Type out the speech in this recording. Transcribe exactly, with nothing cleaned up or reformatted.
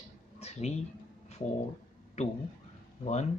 three four two one.